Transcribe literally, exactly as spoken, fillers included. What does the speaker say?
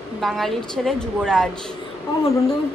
বাঙালির ছেলে যুবরাজ। ও মটন, তুমি।